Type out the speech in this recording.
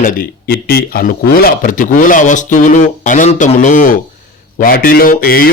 ఇట్టి అనుకూల ప్రతికూల వస్తువులు అనంతములు. వాటిలో ఏ